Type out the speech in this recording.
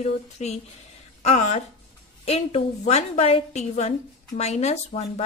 03 R into 1 by T1 minus 1 by